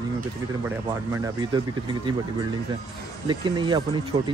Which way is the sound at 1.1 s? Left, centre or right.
Centre.